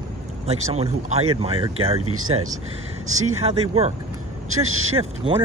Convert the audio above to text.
Like someone who I admire, Gary Vee says. See how they work. Just shift one